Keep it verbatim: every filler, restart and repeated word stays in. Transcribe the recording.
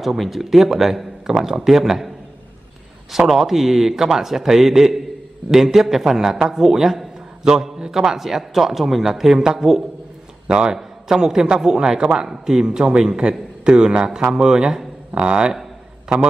Cho mình chữ tiếp ở đây, các bạn chọn tiếp này. Sau đó thì các bạn sẽ thấy đến, đến tiếp cái phần là tác vụ nhé. Rồi các bạn sẽ chọn cho mình là thêm tác vụ. Rồi trong mục thêm tác vụ này các bạn tìm cho mình cái từ là timer nhé. Đấy, timer.